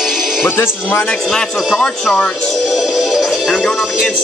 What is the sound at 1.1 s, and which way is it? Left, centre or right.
Speech, centre.